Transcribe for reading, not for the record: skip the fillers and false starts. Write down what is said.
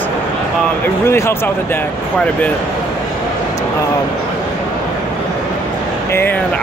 It really helps out the deck quite a bit. And